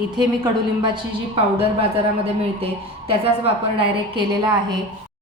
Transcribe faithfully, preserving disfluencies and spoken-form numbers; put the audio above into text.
इथे मी कडुलिंबाची जी पावडर बाजारामध्ये मिळते त्याचाच वापर डायरेक्ट केलेला आहे.